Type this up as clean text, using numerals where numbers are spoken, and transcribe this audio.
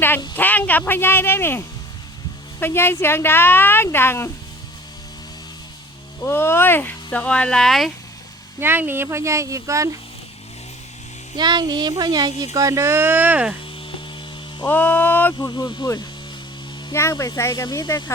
ดังแข่งกับพ่อใหญ่ได้นี่ พ่อใหญ่เสียงดังดัง โอ้ย สะออนหลาย ย่างหนีพ่อใหญ่อีกก่อน ย่างหนีพ่อใหญ่อีกก่อนเด้อ โอ้ย พู้นพู้นพู้น ย่างไปไสก็มีแต่เข